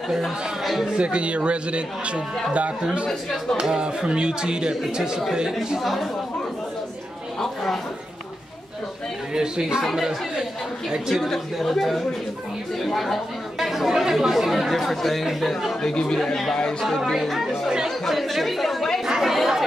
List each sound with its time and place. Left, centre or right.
0.9 s speech: right
3.1 s speech: centre
3.6 s speech: centre
5.8 s speech: centre
7.3 s speech: centre
9.3 s speech: centre
11.2 s speech: centre
15.8 s speech: centre
17.0 s speech: centre
17.5 s speech: centre
17.8 s chatter: centre
19.0 s chatter: centre